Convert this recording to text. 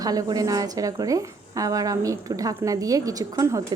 ভালো করে নাড়াচাড়া করে আবার আমি একটু ঢাকনা দিয়ে কিছুক্ষণ হতে।